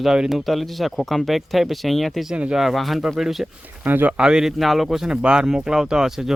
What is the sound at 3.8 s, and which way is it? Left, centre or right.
Speech, right.